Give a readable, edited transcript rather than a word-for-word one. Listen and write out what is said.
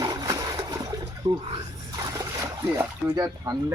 এত যা ঠান্ডা।